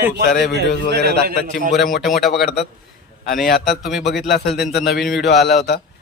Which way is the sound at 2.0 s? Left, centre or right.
Centre.